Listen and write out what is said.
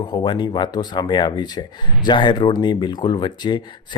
હોવાની વાતો સામે આવી છે. જાહેર રોડની બિલકુલ વચ્ચે.